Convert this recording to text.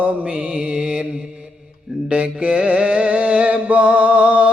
জমিন ডেকে।